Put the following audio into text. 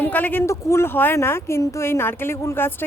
গরমকালে কিন্তু কুল হয় না, কিন্তু এই নারকেলি কুল গাছটা।